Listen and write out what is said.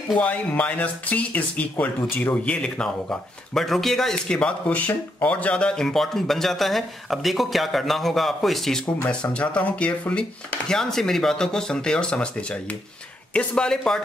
Y minus 3 is equal to 0, ये लिखना होगा। बट रुकिएगा, इसके बाद क्वेश्चन और ज्यादा इंपॉर्टेंट बन जाता है। अब देखो क्या करना होगा आपको, इस चीज को मैं समझाता हूं केयरफुली, ध्यान से मेरी बातों को सुनते और समझते जाइए। इस वाले पार्ट।